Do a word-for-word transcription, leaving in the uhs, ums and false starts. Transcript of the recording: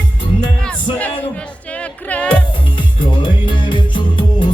Nadszedł Wreszcie kres. Kolejny wieczór.